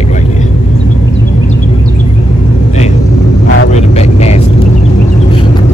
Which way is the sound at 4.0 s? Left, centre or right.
Centre.